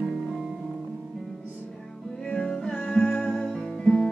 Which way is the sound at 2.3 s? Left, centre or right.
Centre.